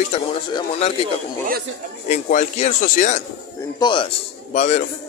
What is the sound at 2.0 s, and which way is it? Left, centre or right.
Speech, left.